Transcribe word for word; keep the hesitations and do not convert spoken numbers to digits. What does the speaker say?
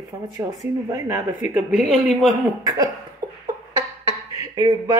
Fala, tio, assim não vai nada, fica bem ali mamucando. Ele vai.